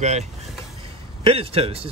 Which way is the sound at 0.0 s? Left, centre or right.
Right.